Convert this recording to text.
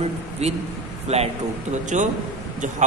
With flat roof. तो बच्चों, जो।